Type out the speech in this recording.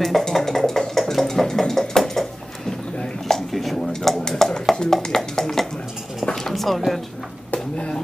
Painful. Just in case you want to double it. Sorry, two, yeah, two. It's all good. And then.